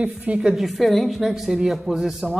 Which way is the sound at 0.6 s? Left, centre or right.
Centre.